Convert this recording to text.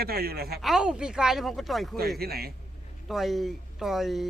ต่อยอยู่เหรอครับ เอ้า ปีกายนี่ผมก็ต่อยคู่ ต่อยที่ไหน ต่อย